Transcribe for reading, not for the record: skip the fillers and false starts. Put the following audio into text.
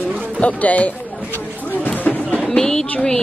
Update. Me dream.